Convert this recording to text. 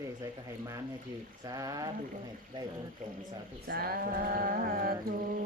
เลขใส่ก็ให้มานให้ถืก สาธุ ให้ได้ตรงๆ สาธุ สาธุ